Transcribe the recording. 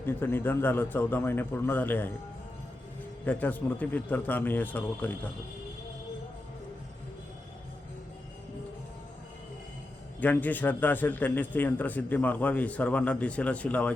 पत्नीचं निधन झालं, 14 महिने पूर्ण झाले आहेत. त्याच्या स्मृतिप्रित्यर्थ आम्ही हे सर्व करीत आहोत. ज्यांची श्रद्धा असेल त्यांनीच ती यंत्रसिद्धी मागवावी. सर्वांना दिसेल अशी लावायची.